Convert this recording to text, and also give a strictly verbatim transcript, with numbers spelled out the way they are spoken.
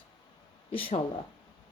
İnşallah.